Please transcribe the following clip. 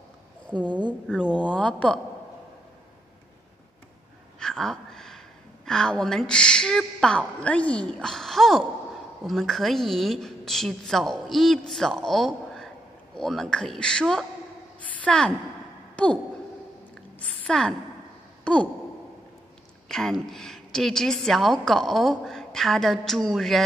胡萝卜。好，啊，我们吃饱了以后，我们可以去走一走。我们可以说散步，散步。看这只小狗，它的主人。